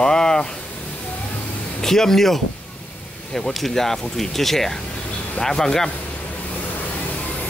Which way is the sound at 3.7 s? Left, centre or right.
Centre.